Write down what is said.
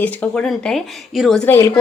టేస్ట్గా కూడా ఉంటాయి. ఈ రోజు రొయ్యల.